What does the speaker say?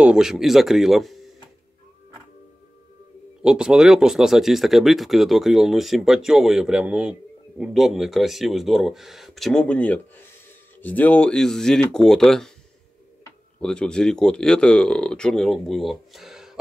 В общем, из акрила. Вот посмотрел просто на сайте, есть такая бритовка из этого акрила, ну, симпатевая прям, ну, удобная, красивая, здорово. Почему бы нет? Сделал из зерикота. Вот эти вот зерикот. И это черный рог буйвола.